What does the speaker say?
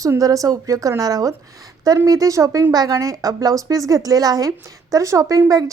सुंदर असा उपयोग करणार आहोत. तर मी ते शॉपिंग बॅग आणि ब्लाऊज पीस घेतलेला आहे. तर शॉपिंग बॅग.